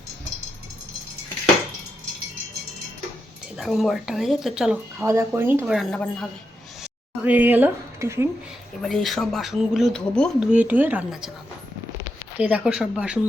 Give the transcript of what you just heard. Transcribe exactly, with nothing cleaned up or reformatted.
দারুণ বড়টা হয়েছে। তো চলো খাওয়া দাওয়া করে নিই, তারপর রান্না বান্না হবে। হয়ে গেল টিফিন। এবারে এই সব বাসনগুলো ধোবো, ধুয়ে টুয়ে রান্না চাপাবো। তো এই দেখো সব বাসন।